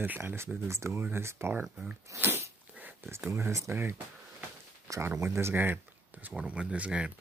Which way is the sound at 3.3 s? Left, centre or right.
Right.